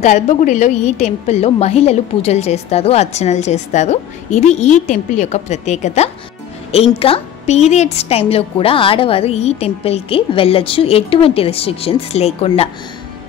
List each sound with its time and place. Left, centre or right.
0.0 s a woman's voice: left